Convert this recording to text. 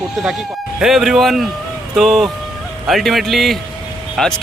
করতে থাকি। হে এভরিওয়ান, তো আলটিমেটলি আজকে।